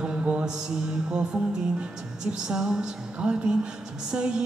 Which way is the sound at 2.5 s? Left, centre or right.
Centre.